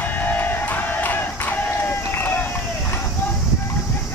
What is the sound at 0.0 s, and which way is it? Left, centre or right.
Music, left.